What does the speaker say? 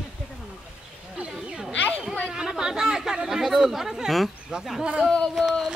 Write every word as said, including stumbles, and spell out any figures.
হুম।